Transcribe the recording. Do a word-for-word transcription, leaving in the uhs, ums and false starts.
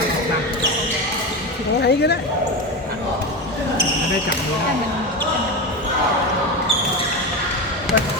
ไงก็ได้ จะได้จับมือได้ แต่มัน